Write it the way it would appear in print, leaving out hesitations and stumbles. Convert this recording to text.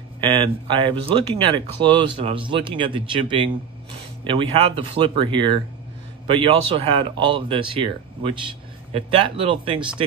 And I was looking at it closed and I was looking at the jimping, and we have the flipper here, but you also had all of this here, which if that little thing